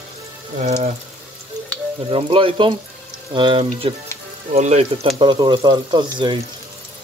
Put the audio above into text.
Irramblajthom, ġibt għollejt it-temperatura taż-żejt.